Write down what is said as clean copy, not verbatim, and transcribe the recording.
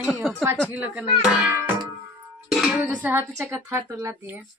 नहीं, 5 किलो का नहीं था। जैसे हाथ चक्का था तो ला दिए।